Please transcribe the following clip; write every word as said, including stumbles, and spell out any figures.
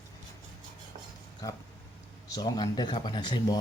ครับ สองอันเด้อครับ อันนั้นใส่หม้อ